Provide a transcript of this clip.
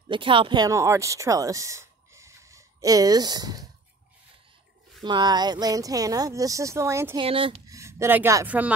The Cowpanel Arch Trellis is my lantana. This is the lantana that I got from